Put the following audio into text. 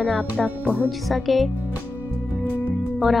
आप तक पहुंच सके। और।